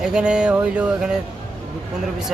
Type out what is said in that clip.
এখানে হইলো এখানে 15-20।